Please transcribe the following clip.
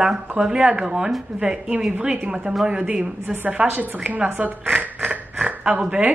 כואב לי הגרון, ועם עברית, אם אתם לא יודעים, זו שפה שצריכים לעשות הרבה.